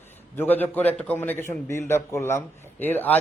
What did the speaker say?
যোগাযোগ করে একটা communication build up করলাম। এর আগে।